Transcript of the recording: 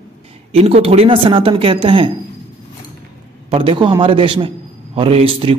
इनको थोड़ी ना सनातन कहते हैं। पर देखो हमारे देश में, अरे स्त्री।